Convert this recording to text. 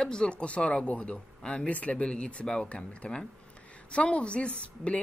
يبذل قصارى جهده، مثل بيل جيتس بقى وكمل، تمام. Some of these.